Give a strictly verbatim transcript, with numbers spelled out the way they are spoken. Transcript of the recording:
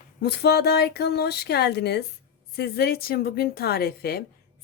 Mutfağa Dair kanalına hoş geldiniz. Sizler için bugün tarifim.